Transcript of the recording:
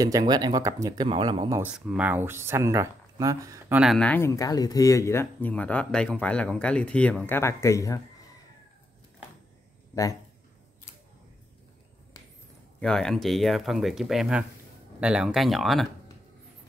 Trên trang web em có cập nhật cái mẫu là mẫu màu xanh rồi, nó na ná như cá lia thia gì đó, nhưng mà đó đây không phải là con cá lia thia mà con cá ba kỳ ha. Đây. Rồi anh chị phân biệt giúp em ha. Đây là con cá nhỏ nè.